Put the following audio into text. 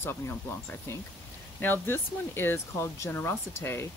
Sauvignon Blanc, I think. Now this one is called Generosité.